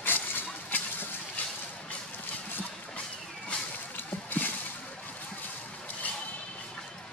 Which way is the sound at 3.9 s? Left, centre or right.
Left.